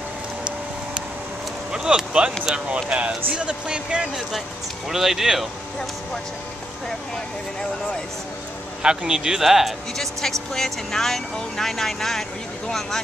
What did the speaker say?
What are those buttons everyone has? These are the Planned Parenthood buttons. What do they do? They help support Planned Parenthood in Illinois. How can you do that? You just text PLAN to 90999, or you can go online.